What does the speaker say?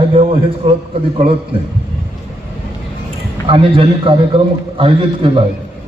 द्यावं हेच कधी कळत नाही. आणि ज्यांनी कार्यक्रम आयोजित केला आहे.